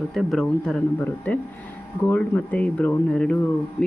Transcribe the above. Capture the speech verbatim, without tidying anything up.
Brown ಥರನೂ ಬರುತ್ತೆ. Gold ಮತ್ತು ಈ ಬ್ರೌನ್ ಎರಡು.